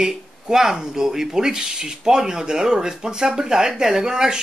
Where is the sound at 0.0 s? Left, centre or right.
Centre.